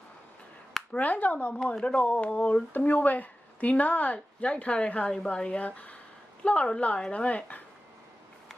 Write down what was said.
Brand ကြောင့်တော့မဟုတ်ရင်တော်တော်တမျိုးပဲ။ဒီနားရိုက်ထားတဲ့ဟာတွေဘာတွေကလှတော့လှတယ်ဒါပေမဲ့။